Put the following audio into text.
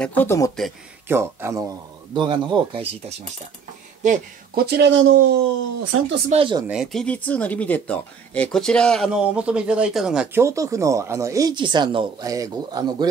こうと思って、今日、動画の方を開始いたしました。で、こちらのサントスバージョンね、TD2 のリミテッド、こちら、お求めいただいたのが、京都府の、H さんの、ご